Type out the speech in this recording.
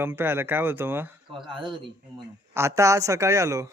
कंपे आला, काय बोलतो मग? आलं कधी मुंबईतून? आता आज सकाळी आलो.